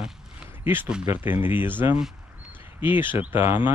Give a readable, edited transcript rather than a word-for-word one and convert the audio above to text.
И Штутгарт-Ин-Визен, и Шетана.